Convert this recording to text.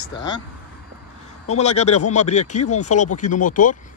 Tá? Vamos lá, Gabriel, vamos abrir aqui, vamos falar um pouquinho do motor.